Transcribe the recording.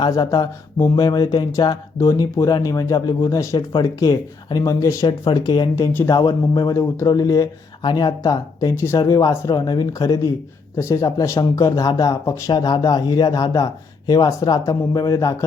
आज आता मुंबईमध्ये त्यांच्या दोन्ही पुराणी म्हणजे आपले गुरुनाथ शेठ फडके आणि मंगेश शेठ फडके यांनी त्यांची दावण मुंबईमध्ये उतरवलेली आहे. आणि आता त्यांची सर्व वासरं नवीन खरेदी तसेच आपला शंकर धादा, पक्षा धादा, हिऱ्या धादा हे वासरं आता मुंबईमध्ये दाखल.